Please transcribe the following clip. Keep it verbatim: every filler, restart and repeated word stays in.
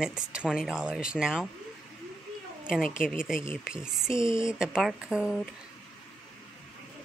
It's twenty dollars now. Gonna give you the U P C, the barcode.